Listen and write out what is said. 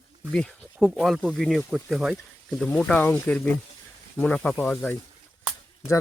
খুব অল্প বিনিয়োগ করতে হয়, কিন্তু মোটা অঙ্কের মুনাফা পাওয়া যায়।